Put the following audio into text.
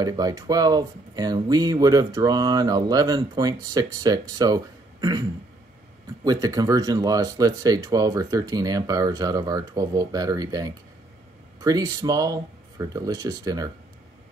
By 12, and we would have drawn 11.66. So with the conversion loss, let's say 12 or 13 amp hours out of our 12-volt battery bank. Pretty small for delicious dinner.